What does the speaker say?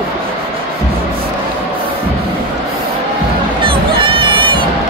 No way!